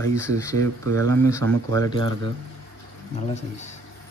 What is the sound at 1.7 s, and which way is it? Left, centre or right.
Speech, centre.